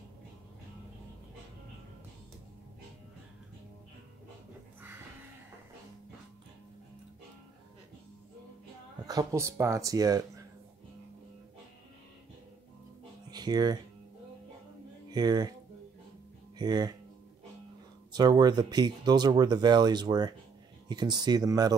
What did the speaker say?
A couple spots yet. Here, here, here. Those are where the peak, those are where the valleys were. You can see the metal.